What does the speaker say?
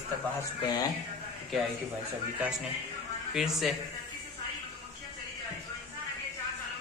बाहर चुके हैं। क्या है कि भाई साहब विकास ने फिर से।